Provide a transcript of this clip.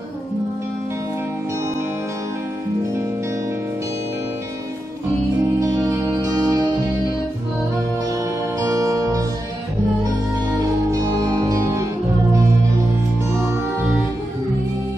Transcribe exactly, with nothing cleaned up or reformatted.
(no speech)